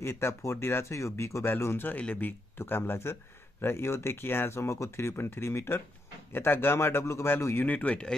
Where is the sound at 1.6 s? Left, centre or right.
Left.